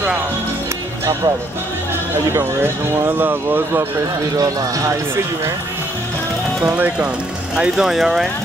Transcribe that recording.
My brother. How you doing, Red? One love, always love, praise be to Allah. How you? See you, man. Assalamu alaikum. How you doing? You all right?